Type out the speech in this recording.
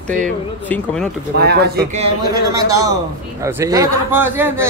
5 minutos del aeropuerto. Así que es muy recomendado. Así. Yo lo que les puedo decir, gente,